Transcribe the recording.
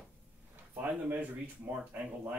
Find the measure of each marked angle line.